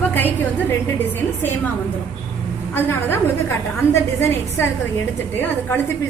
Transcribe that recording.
இப்போ கைக்கு வந்து ரெண்டு டிசைனும் சேமாக வந்துடும். அதனால தான் உங்களுக்கு காட்டுறேன். அந்த டிசைன் எக்ஸ்ட்ரா இருக்கிறத எடுத்துட்டு அது கழுத்து பீஸ்.